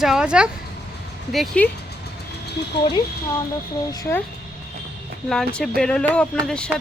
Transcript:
যাওয়া যাক, দেখি কি করি। খাওয়া দাওয়া ফ্রেশ হয়ে লাঞ্চে বেরোলেও আপনাদের সাথে।